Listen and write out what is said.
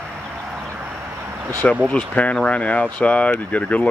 I said we'll just pan around the outside. You get a good look.